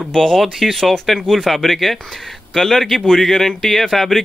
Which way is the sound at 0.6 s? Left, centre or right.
Centre.